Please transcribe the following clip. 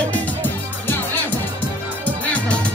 Ja, level. Level.